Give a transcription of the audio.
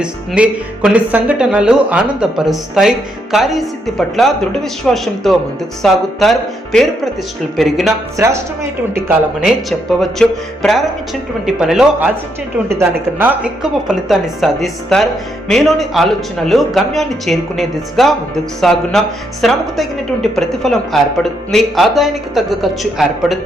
కొన్ని సంఘటనలు ఆనందపరుస్తాయి. కార్యసిద్ధి పట్ల దృఢ విశ్వాసంతో ముందుకు సాగుతారు. పేరు ప్రతిష్టలు పెరిగిన శ్రేష్టమైనటువంటి కాలమనే చెప్పవచ్చు. ప్రారంభించినటువంటి పనిలో ఆశించినటువంటి దానికన్నా ఎక్కువ ఫలితాన్ని సాధిస్తారు. మీలోని ఆలోచనలు గమ్యాన్ని చేరుకునే దిశగా ముందుకు సాగున శ్రమకు తగినటువంటి ప్రతిఫలం ఏర్పడుతుంది. ఆదాయానికి తగ్గ ఖర్చు ఏర్పడుతుంది.